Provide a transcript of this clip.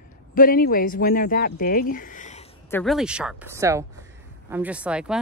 But anyways, when they're that big, they're really sharp. So I'm just like, well,